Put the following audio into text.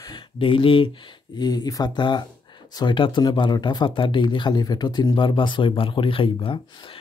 Daily ই পাতা 6টা তনে 12টা পাতা ডেইলি খালি পেটো তিনবার বা ছয়বার করি খাইবা।